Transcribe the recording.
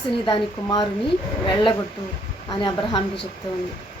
దాని కుమారుని వెళ్ళగొట్టు అని అబ్రహాంకి చెప్తూ ఉంది.